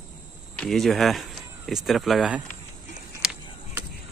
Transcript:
ये जो है इस तरफ लगा है।